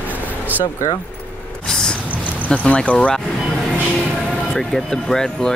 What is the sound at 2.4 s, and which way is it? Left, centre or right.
Speech, left.